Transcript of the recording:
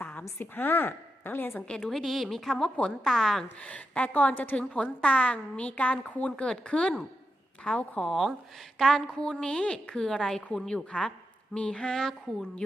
35 นักเรียนสังเกตดูให้ดี มีคำว่าผลต่าง แต่ก่อนจะถึงผลต่างมีการคูณเกิดขึ้น เท่าของการคูณนี้คืออะไรคูณอยู่คะ มี 5 คูณอยู่